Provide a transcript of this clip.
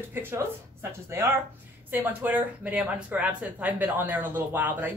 Pictures, such as they are. Same on Twitter, Madame_Absinthe. I haven't been on there in a little while, but I